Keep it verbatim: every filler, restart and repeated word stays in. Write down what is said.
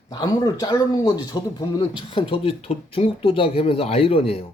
나무를 자르는 건지 저도 보면은 참 저도 도- 중국 도자기 하면서 아이러니예요.